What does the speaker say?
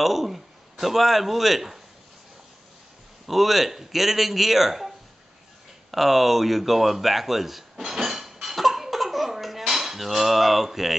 Oh, come on, move it. Move it. Get it in gear. Oh, you're going backwards. Forward now. Okay.